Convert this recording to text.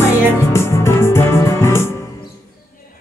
Yɛn.